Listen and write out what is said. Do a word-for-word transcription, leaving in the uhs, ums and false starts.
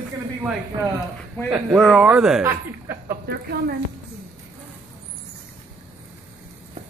It's gonna be like uh, Planet Where are they? They're coming.